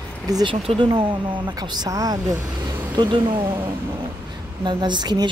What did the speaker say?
Eles deixam tudo na calçada, tudo nas esquininhas.